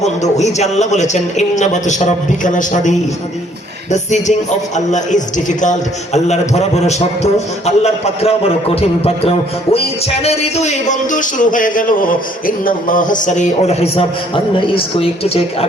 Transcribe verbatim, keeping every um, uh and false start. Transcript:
বন্ধু, ওই যে আল্লাহ বলেছেন, ইন্না বাতশা রাব্বিকা লাশাদীদ। The seizing of Allah is difficult. আল্লাহর ধরা বড় শক্ত, আল্লাহর পাকড়াও বড় কঠিন পাকড়াও। ওই ছেলের হৃদয়ে বন্ধু শুরু হয়ে গেল, ইন্নাল্লাহ সারিউল হিসাব, Allah is going to take.